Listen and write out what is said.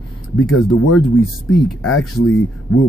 Because the words we speak actually will